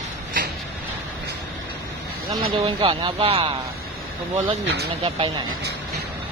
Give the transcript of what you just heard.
แล้วมาดูกันก่อนนะครับว่า ขบวนรถหินมันจะไปไหน